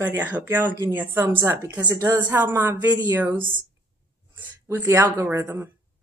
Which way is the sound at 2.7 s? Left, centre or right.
Right.